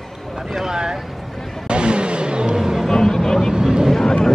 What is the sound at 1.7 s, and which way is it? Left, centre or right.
Vehicle, right.